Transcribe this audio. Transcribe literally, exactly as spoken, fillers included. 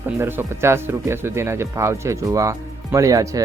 પંદરસો પચાસ રૂપિયા સુધીના જે ભાવ છે જોવા મળ્યા છે.